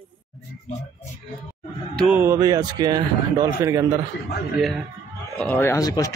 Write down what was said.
तो अभी आ चुके हैं डॉल्फिन के अंदर ये है, और यहाँ से।